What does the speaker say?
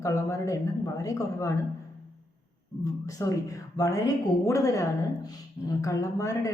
കള്ളന്മാരുടെ എണ്ണം വളരെ കുറവാണ്, സോറി, വളരെ കൂടുതലാണ്. കള്ളന്മാരുടെ.